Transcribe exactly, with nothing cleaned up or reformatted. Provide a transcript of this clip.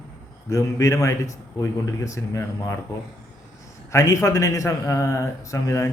ഗംഭീരമായിട്ട് പോയിക്കൊണ്ടിരിക്കുന്ന സിനിമയാണ് മാർക്കോ. ഹനീഫ് അദ്നേനി സംവിധാനം.